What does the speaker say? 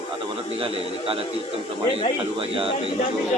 आता वरात निघाले आणि काल अतिउत्तम प्रमाणे खालूबाजा, बेंजो.